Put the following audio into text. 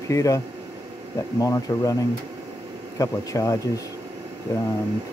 Computer, that monitor running, a couple of chargers,